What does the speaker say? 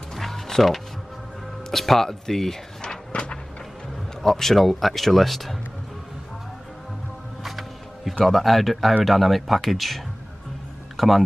So, as part of the optional extra list, you've got the aerodynamic package, Command.